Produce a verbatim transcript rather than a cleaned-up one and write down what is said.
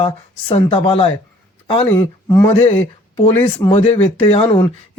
संताप आलाय आणि मध्ये पोलीस मध्ये व्यत्यय आणून.